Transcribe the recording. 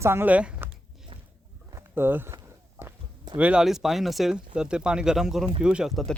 चांगलं आहे. तर वेळ आलीच पाणी नसेल तर ते पाणी गरम करून पिऊ शकता. तर.